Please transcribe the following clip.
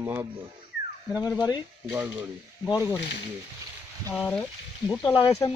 মহব্বত। গ্রামের বাড়ি? গড়গড়ি। গড়গড়ি। জি। আর ভুট্টা লাগাইছেন।